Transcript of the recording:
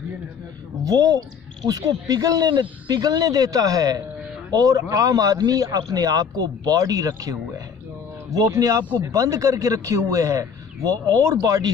वो उसको पिघलने पिघलने देता है। और आम आदमी अपने आप को बॉडी रखे हुए है, वो अपने आप को बंद करके रखे हुए है, वो और बॉडी।